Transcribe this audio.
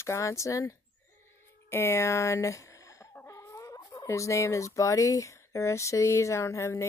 Wisconsin, and his name is Buddy. The rest of these I don't have names.